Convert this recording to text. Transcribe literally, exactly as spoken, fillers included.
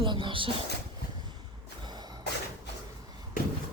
Наша.